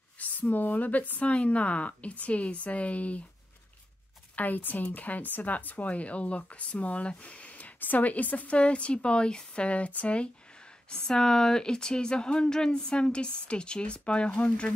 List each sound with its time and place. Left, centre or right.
0.2 s speech: left
4.4 s speech: left